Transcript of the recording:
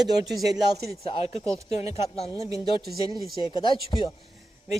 456 litre, arka koltukta öne katlandığında 1450 litreye kadar çıkıyor. Ve